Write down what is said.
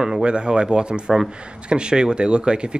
I don't know where the hell I bought them from. I'm just going to show you what they look like. If you